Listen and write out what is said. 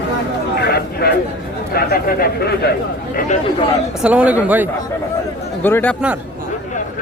আসসালামু আলাইকুম ভাই, গরু এটা আপনার?